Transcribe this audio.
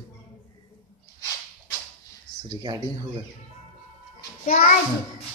Recording होगा।